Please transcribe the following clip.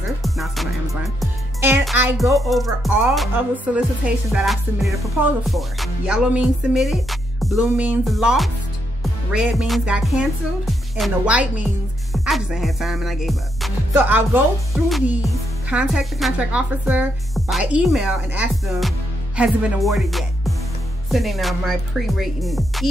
Not sold on Amazon. And I go over all of the solicitations that I've submitted a proposal for. Yellow means submitted, blue means lost, red means got canceled, and the white means I just didn't have time and I gave up. So I'll go through these, contact the contract officer by email and ask them, has it been awarded yet? Sending out my pre-written